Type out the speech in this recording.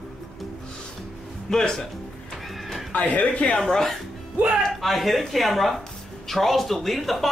Listen, I hit a camera. What? I hit a camera. Charles deleted the